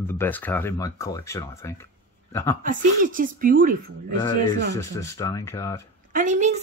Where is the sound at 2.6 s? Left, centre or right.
Right.